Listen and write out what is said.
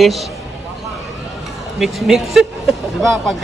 Mix mix. Di ba pag